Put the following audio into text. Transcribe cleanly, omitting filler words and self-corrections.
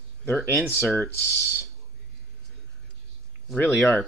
Their inserts really are